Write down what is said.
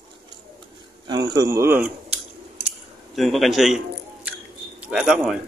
Ăn cơm bữa luôn. Chưa có canxi. Vẽ tốt rồi.